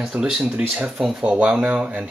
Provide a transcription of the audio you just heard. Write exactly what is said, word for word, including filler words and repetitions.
To listen to these headphones for a while now, and